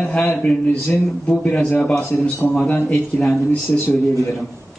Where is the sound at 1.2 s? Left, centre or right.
Left.